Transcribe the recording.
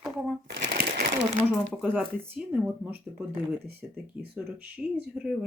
От можу вам показати ціни, от можете подивитися, такі 46 гривень.